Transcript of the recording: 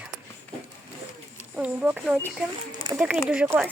Блокнотики. Отакий дуже класний.